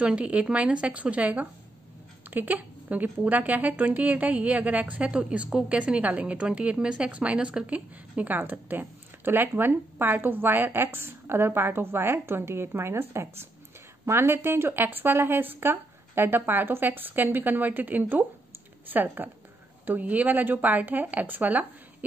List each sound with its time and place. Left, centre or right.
0.0 s a woman's voice: centre